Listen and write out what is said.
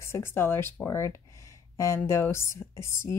$6 for it. And those